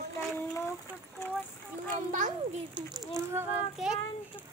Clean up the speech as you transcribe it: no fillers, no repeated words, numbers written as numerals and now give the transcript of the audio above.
Kekuasaan.